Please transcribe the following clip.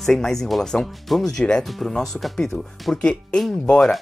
Sem mais enrolação, vamos direto para o nosso capítulo, porque embora